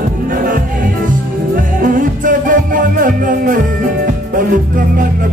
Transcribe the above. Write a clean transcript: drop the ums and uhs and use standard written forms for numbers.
Uta bomwana na ngai balukanga na.